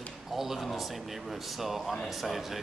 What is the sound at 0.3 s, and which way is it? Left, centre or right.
A man's voice, centre.